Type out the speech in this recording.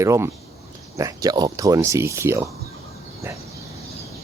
ร่ม นะจะออกโทนสีเขียว นะ